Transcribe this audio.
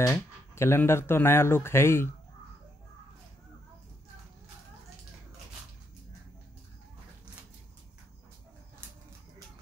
Calendar तो नया look है ही।